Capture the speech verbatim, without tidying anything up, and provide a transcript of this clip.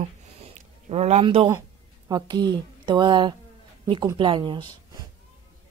Rolando, aquí te voy a dar mi cumpleaños.